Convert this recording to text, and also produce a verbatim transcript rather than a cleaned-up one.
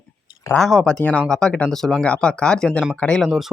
ராகவா பார்த்தீங்கன்னா அவங்க அப்பா கிட்ட வந்து சொல்லுவாங்க, அப்பா கார்த்தி வந்து நம்ம கடையில் வந்து ஒரு.